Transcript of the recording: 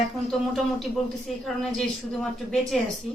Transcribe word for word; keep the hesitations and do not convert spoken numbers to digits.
এখন তো মোটামুটি বলতেছি এই কারণে যে শুধুমাত্র বেঁচে আছি।